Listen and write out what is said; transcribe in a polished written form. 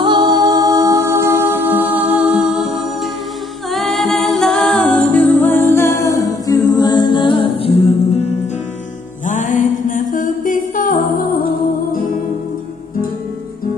And I love you, I love you, I love you like never before.